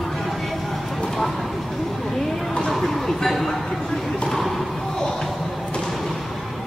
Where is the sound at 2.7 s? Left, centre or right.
Centre.